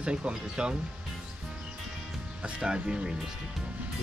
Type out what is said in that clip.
I come to town, I started doing radio station.